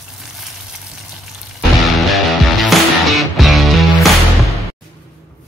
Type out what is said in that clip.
(no speech)